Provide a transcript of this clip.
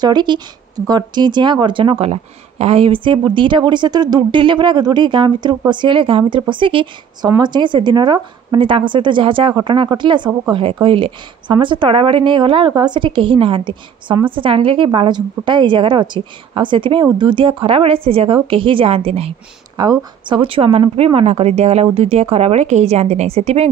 ଚଢ଼ିକି ଚିଁ ଚିଆଁ ଗର୍ଜନ କଲା। ସେ ଦୁଇଟା ବୁଢ଼ୀ ସେଥିରୁ ଦୌଡ଼ିଲେ, ପୁରା ଦୌଡ଼ିକି ଗାଁ ଭିତରକୁ ପଶିଗଲେ। ଗାଁ ଭିତରେ ପଶିକି ସମସ୍ତଙ୍କୁ ସେଦିନର ମାନେ ତାଙ୍କ ସହିତ ଯାହା ଯାହା ଘଟଣା ଘଟିଲା ସବୁ କହିଲେ। ସମସ୍ତେ ତଡ଼ାବାଡ଼ି ନେଇ ଗଲାବେଳକୁ ଆଉ ସେଠି କେହି ନାହାନ୍ତି। ସମସ୍ତେ ଜାଣିଲେ କି ବାଳ ଝୁମ୍ପୁଟା ଏଇ ଜାଗାରେ ଅଛି, ଆଉ ସେଥିପାଇଁ ଉଦୁଉଦିଆ ଖରାବେଳେ ସେ ଜାଗାକୁ କେହି ଯାଆନ୍ତି ନାହିଁ। ଆଉ ସବୁ ଛୁଆମାନଙ୍କୁ ବି ମନା କରିଦିଆଗଲା, ଉଦୁଉଦିଆ ଖରାବେଳେ କେହି ଯାଆନ୍ତି ନାହିଁ। ସେଥିପାଇଁ।